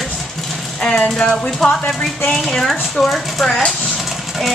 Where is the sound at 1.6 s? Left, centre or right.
Centre.